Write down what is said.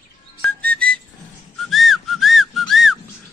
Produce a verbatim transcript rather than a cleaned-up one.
(no speech)